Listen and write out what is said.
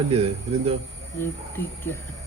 അല്ലേ? പിന്നെന്തോ? നെട്ടിക്ക.